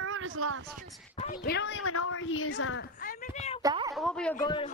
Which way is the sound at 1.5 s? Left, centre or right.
Left.